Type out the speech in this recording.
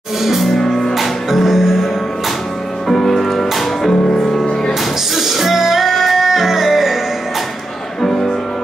So stay.